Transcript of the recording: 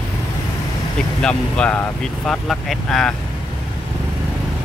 X5 và VinFast Lux SA.